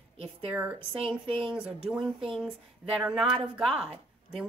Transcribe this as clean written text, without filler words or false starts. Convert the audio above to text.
If they're saying things or doing things that are not of God, then